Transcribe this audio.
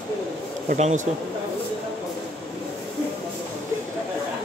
हटाऊँ उसको।